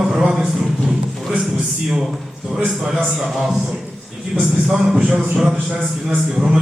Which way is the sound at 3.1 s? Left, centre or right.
Centre.